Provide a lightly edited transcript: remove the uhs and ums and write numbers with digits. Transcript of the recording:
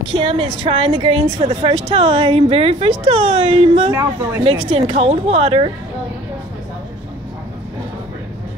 Kim is trying the greens for the first time, very first time. Smells delicious. Mixed in cold water.